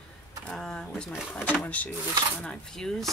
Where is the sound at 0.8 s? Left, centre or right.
Centre.